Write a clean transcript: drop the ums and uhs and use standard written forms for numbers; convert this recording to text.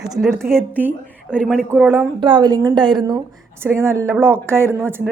അച്ഛന്റെ അടുത്തേക്ക് എത്തി. ഒരു മണിക്കൂറോളം ട്രാവലിംഗ് ഉണ്ടായിരുന്നു. വെച്ചിട്ടുണ്ടെങ്കിൽ നല്ല ബ്ലോക്കായിരുന്നു. അച്ഛന്റെ.